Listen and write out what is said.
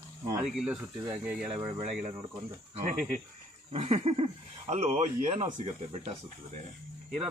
ಅದಕ್ಕೆ ಇಲ್ಲೇ ಸುತ್ತೀವಿ, ಹಂಗೆ ಎಳೆ ಬೆಳೆ ಗಿಡ ನೋಡ್ಕೊಂಡು. ಅಲ್ಲೋ, ಏನೋ ಸಿಗತ್ತೆ ಬೆಟ್ಟ ಸುತ್ತಿದ್ರೆ? ಏನೋ.